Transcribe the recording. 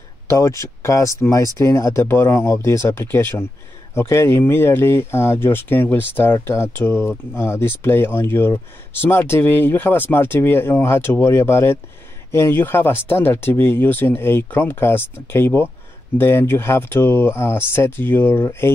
TouchCast My Screen at the bottom of this application. Okay, immediately your screen will start to display on your smart TV. If you have a smart TV, you don't have to worry about it. And you have a standard TV using a Chromecast cable, then you have to set your